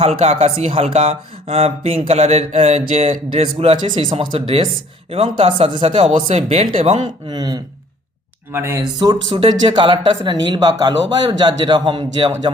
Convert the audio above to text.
হালকা আকাশি, হালকা পিঙ্ক কালারের যে ড্রেসগুলো আছে সেই সমস্ত ড্রেস, এবং তার সাথে সাথে অবশ্যই বেল্ট এবং মানে স্যুটের যে কালারটা সেটা নীল বা কালো বা যার যেরকম যেমন।